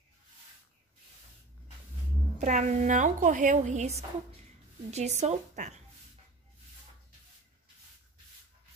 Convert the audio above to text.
Pra não correr o risco de soltar.